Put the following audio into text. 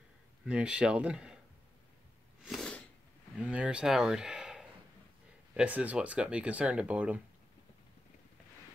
And there's Sheldon. And there's Howard. This is what's got me concerned about him.